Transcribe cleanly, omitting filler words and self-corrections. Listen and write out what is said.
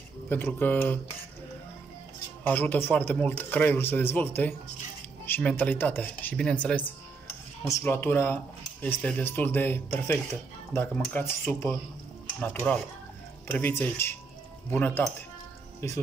Pentru că ajută foarte mult creierul să dezvolte și mentalitatea. Și bineînțeles, musculatura este destul de perfectă dacă mâncați supă naturală. Priviți aici, bunătate. Este.